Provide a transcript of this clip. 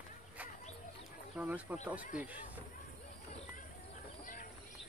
Para não espantar os peixes.